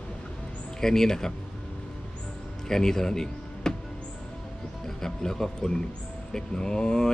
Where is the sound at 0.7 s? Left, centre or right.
Centre.